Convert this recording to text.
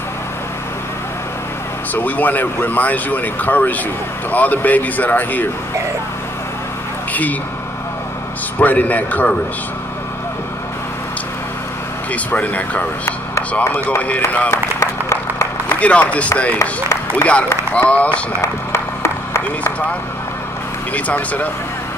So we want to remind you and encourage you, to all the babies that are here, keep spreading that courage. Keep spreading that courage. So I'm going to go ahead and we get off this stage. We got it. Oh, snap. You need some time? You need time to set up?